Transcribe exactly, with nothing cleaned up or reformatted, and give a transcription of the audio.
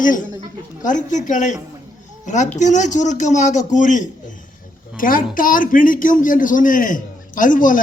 கருத்துக்களை ரத்தின சுருக்கமாக கூறி கேட்டார் பிணிக்கும் என்று சொன்னேனே, அதுபோல.